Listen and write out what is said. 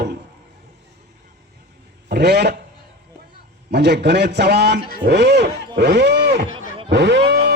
Red म्हणजे गणेश चव्हाण. हो हो हो.